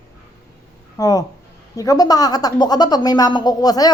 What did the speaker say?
Oh. Ikaw ba makakatakbo ka ba pag may mamang kukuha sa'yo?